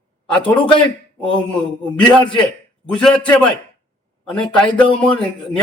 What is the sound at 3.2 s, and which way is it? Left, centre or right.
A man's voice, centre.